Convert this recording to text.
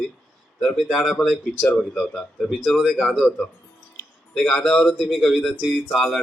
तर मी त्या टायमाला एक पिक्चर बघितला होता. त्या पिक्चरमध्ये गाणं होतं, ते गाण्यावरून ती मी कविताची चाल.